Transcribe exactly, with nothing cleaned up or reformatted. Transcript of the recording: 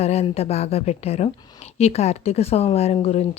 ఎంత బాగా పెట్టారో. ఈ కార్తీక సోమవారం గురించి.